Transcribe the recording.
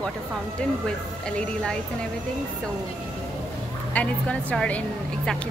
Water fountain with LED lights and everything. So, and it's gonna start in exactly